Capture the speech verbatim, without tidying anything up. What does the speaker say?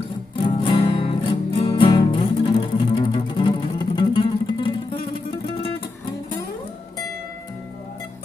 (no speech)